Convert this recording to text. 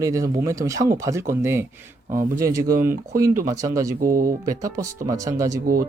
대해서 모멘텀을 향후 받을 건데, 문제는 지금 코인도 마찬가지고 메타버스도 마찬가지고.